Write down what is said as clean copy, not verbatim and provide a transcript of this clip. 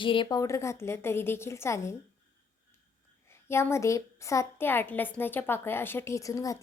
जिरे पावडर घातलं तरी देखील चालेल. यामध्ये 7 ते 8 लसणाच्या पाकळ्या अशा ठेचून घातल्या.